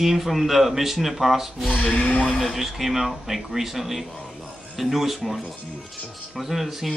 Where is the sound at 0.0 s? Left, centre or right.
Centre.